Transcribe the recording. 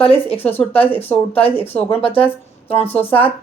147, 148, 149, 107.